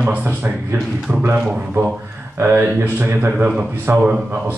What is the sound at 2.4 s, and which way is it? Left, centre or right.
Speech, right.